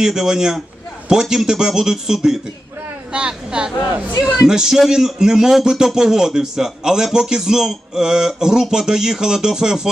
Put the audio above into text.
Розслідування, потім тебе будуть судити. На що він немов би то погодився, але поки знов група доїхала до ФФА,